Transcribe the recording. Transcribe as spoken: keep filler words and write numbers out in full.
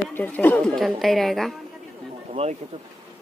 चल, चलता ही रहेगा।